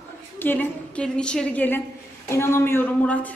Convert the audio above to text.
Gelin, gelin içeri gelin. İnanamıyorum Murat.